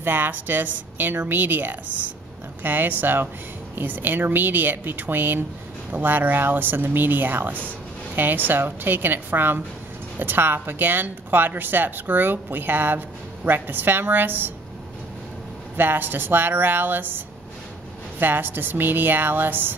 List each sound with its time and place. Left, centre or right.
0.0 s a woman's voice: right
15.7 s a woman's voice: right
18.2 s a woman's voice: right